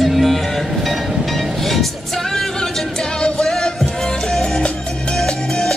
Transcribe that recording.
So tell me, would you die with me?